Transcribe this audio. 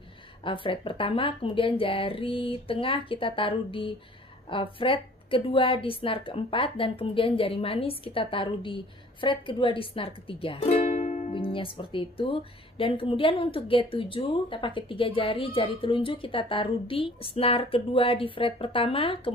fret pertama, kemudian jari tengah kita taruh di fret kedua di senar keempat, dan kemudian jari manis kita taruh di fret kedua di senar ketiga. Bunyinya seperti itu. Dan kemudian untuk G7 kita pakai 3 jari, jari telunjuk kita taruh di senar kedua di fret pertama,